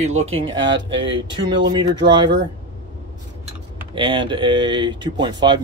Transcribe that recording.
Looking at a 2 millimeter driver and a 2.5